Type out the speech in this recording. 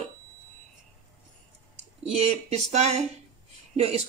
ये पिस्ता है जो इसको।